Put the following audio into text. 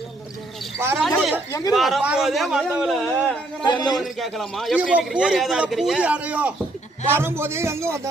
வரும்போதே வந்தவள எங்க வந்து கேட்கலாமா? எப்படி இருக்கிறீங்க, ஏதா இருக்கிறீங்க? பூதி அடையும். வரும்போதே எங்க வந்த?